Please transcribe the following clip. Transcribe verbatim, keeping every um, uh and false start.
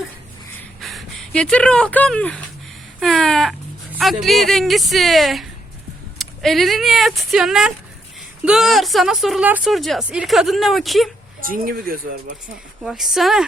Getir Volkan. Ha, akli dengesi. Elini niye tutuyorsun lan? Dur, sana sorular soracağız. İlk adın ne bakayım? Cin gibi göz var baksana. Baksana.